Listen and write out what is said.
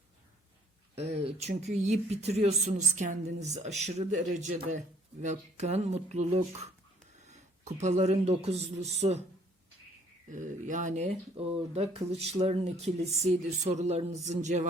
Çünkü yiyip bitiriyorsunuz kendinizi aşırı derecede. Bakın mutluluk, kupaların dokuzlusu. Yani orada kılıçların ikilisiydi sorularınızın cevabı.